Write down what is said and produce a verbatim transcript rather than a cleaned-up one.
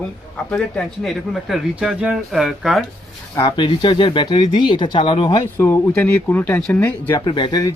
এবং আপনাদের টেনশনে এরকম একটা রিচার্জার কার, আপনি রিচার্জার ব্যাটারি দিয়ে এটা চালানো হয়। সো ওইটা নিয়ে কোনো টেনশন নেই যে আপনার ব্যাটারি।